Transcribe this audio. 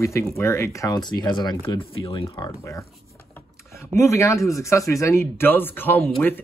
Everything where it counts, and he has it on good feeling hardware. Moving on to his accessories, and he does come with